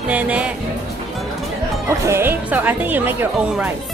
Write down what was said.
Nene. Okay, so I think you make your own rice.